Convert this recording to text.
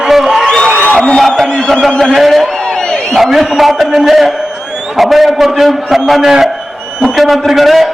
ಅನ್ನೋ ಮಾತನ್ನು ಈ ಸಂದರ್ಭದಲ್ಲಿ ಹೇಳಿ, ನಾವು ಎಷ್ಟು ಮಾತ್ರ ನಿಮಗೆ ಅಭಯ ಕೊಡ್ತೀವಿ ಸನ್ಮಾನ್ಯ ಮುಖ್ಯಮಂತ್ರಿಗಳೇ.